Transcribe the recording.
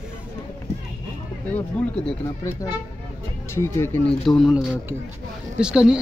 एक बार बुल के देखना पड़ेगा ठीक है कि नहीं, दोनों लगा के। इसका नहीं।